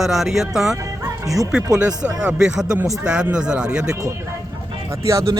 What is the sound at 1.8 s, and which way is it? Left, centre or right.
Speech, centre.